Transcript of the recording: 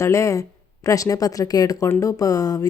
ಪ್ರಶ್ನೆ ಪತ್ರಿಕೆ ಹಿಡ್ಕೊಂಡು.